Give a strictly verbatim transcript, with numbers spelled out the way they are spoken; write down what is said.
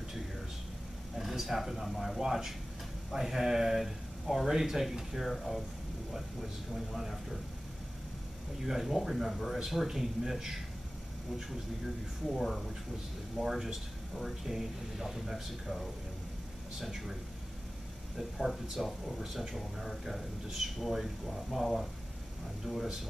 Two years, and this happened on my watch. I had already taken care of what was going on after what you guys won't remember as Hurricane Mitch, which was the year before, which was the largest hurricane in the Gulf of Mexico in a century, that parked itself over Central America and destroyed Guatemala, Honduras, and